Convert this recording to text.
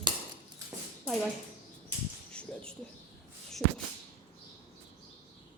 Bay bay. Şuraya düştü. Şurada.